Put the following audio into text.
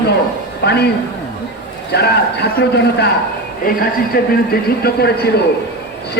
পানি যারা ছাত্র জনতা এই ফ্যাসিস্টের বিরুদ্ধে যুদ্ধ করেছিল।